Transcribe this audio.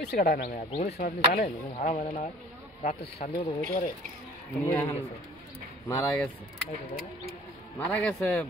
কাটায় না ঘুমের সময় আপনি জানেন ঘুম হারাম হয় না, রাত্রে শান্তি মতো ঘুমাতে পারে? উনি এখন মারা গেছে। তাই তো, তাই না? মারা গেছে।